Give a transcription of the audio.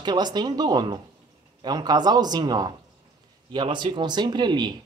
Que elas têm dono. É um casalzinho, ó. E elas ficam sempre ali.